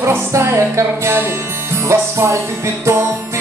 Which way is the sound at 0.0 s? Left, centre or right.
Right.